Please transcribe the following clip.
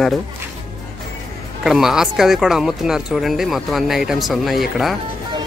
ఇక్కడ మాస్క్ అది కూడా అమ్ముతున్నారు చూడండి. మొత్తం అన్ని ఐటమ్స్ ఉన్నాయి ఇక్కడ.